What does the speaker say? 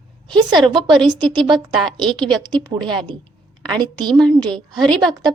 ही सर्व परिस्थिती बघता एक व्यक्ती पुढे आली आणि ती म्हणजे हरिभक्त.